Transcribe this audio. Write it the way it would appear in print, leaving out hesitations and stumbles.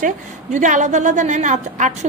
যদি আলাদা আলাদা নেন 800।